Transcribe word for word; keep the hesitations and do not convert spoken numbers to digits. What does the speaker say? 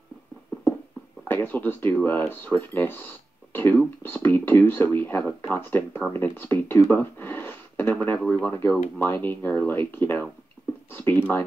I guess we'll just do uh, swiftness two, speed two, so we have a constant permanent speed two buff. And then whenever we wanna go mining or like, you know, speed mining,